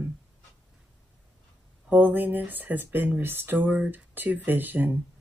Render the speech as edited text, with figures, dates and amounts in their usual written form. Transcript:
Holiness has been restored to vision.